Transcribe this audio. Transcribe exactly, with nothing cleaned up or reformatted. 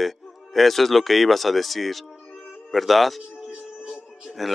Eso es lo que ibas a decir, ¿verdad? En